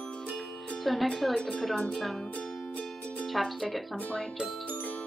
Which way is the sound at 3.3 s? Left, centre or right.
Centre.